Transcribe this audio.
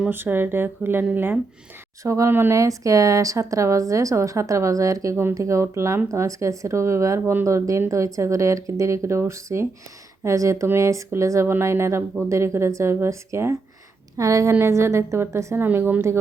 মশারিটা খুলে নিলাম। সকাল মানে আজকে 7টা বাজে, 7টা বাজে আর কি ঘুম থেকে উঠলাম। তো আজকে আছে রবিবার, বন্ধর দিন, তো ইচ্ছা করে আর কি দেরি করে উঠছি। যেহেতু মেয়ে স্কুলে যাবো না, এনার আব্বু দেরি করে যাবে আজকে। আর এখানে যে দেখতে পারতেছেন আমি ঘুম থেকে।